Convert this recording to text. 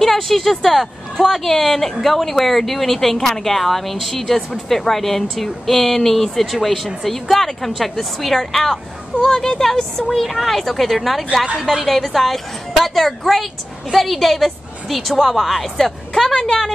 You know, she's just a plug in, go anywhere, do anything kind of gal. I mean, she just would fit right into any situation. So you've got to come check this sweetheart out. Look at those sweet eyes. Okay, they're not exactly Bette Davis eyes, but they're great Bette Davis, the Chihuahua eyes. So come on down.